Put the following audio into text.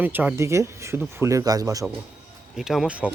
আমি চারদিকে শুধু ফুলের গাছ বসাবো, এটা আমার স্বপ্ন।